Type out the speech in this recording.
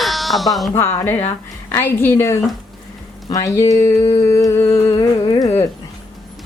อบังพาด้วยนะอ่ะอีกทีหนึ่ง มายืด